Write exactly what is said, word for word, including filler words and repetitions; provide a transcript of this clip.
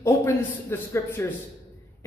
Opens the scriptures.